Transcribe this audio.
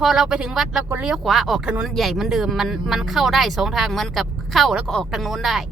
พอเราไปถึงวัดเราก็เลี้ยวขวาออกถนนใหญ่เหมือนเดิมมันเข้าได้สองทางเหมือนกับเข้าแล้วก็ออกทางโน้นได้